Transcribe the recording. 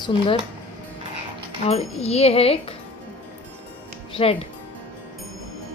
सुंदर। और ये है एक रेड।